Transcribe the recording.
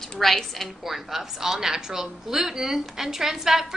Rice and corn puffs, all natural, gluten and trans fat free.